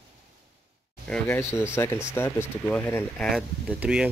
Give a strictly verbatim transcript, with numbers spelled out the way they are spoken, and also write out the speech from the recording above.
Alright guys, so the second step is to go ahead and add the three M.